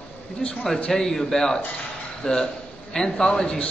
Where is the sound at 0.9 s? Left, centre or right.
Centre.